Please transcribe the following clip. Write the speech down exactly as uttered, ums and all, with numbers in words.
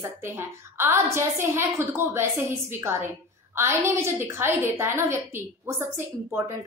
सकते हैं। आप जैसे हैं खुद को वैसे ही स्वीकारें। आईने में जो दिखाई देता है ना व्यक्ति, वो सबसे इंपॉर्टेंट।